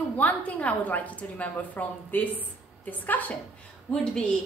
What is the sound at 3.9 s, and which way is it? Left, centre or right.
Speech, centre.